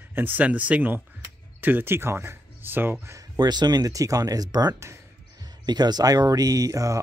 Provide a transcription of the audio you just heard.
And send the signal to the Tcon. So we're assuming the Tcon is burnt because I already